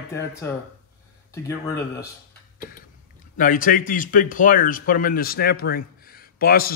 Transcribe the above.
That to get rid of this. Now you take these big pliers, put them in the snap ring. Boss.